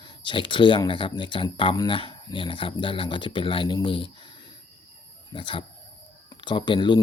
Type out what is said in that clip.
ใช้เครื่องนะครับในการปั๊มนะเนี่ยนะครับ ด้านหลังก็จะเป็นลายนิ้วมือ นะครับ ก็เป็นรุ่น